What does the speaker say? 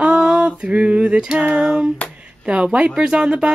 All through the town. The wipers on the bus.